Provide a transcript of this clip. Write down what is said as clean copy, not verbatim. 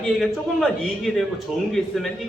자기에게 조금만 이익이 되고 좋은 게 있으면.